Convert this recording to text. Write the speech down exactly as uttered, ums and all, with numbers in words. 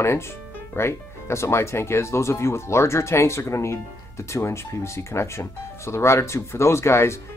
Inch, right? That's what my tank is. Those of you with larger tanks are gonna need the two inch P V C connection. So the router tube for those guys.